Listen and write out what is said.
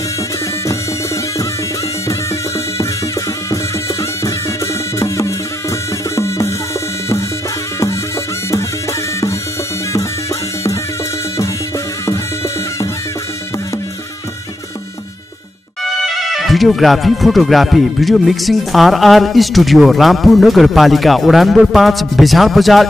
Videography, photography, video mixing, RR studio, Rampur नगरपालिका, vada number 5, बेझार बजार।